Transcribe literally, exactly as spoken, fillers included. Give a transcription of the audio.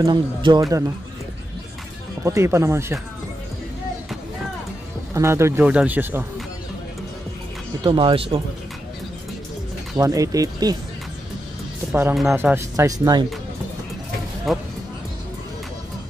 Ng Jordan, oh. Maputi pa naman siya. Another Jordan shoes, oh. Ito maayos, oh. one eight eighty. Ito parang nasa size nine. Hop.